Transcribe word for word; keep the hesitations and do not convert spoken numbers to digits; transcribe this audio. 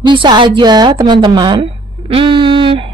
Bisa aja teman-teman. Hmm.